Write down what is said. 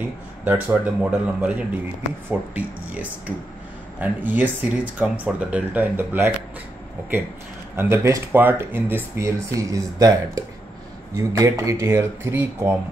That's what the model number is, DVP40 ES2, and ES series come for the Delta in the black. Okay, and the best part in this PLC is that you get it here 3 COM.